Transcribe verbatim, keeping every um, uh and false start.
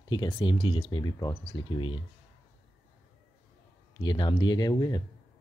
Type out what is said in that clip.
ठीक है, सेम चीज़ इसमें भी प्रोसेस लिखी हुई है, ये नाम दिए गए हुए हैं।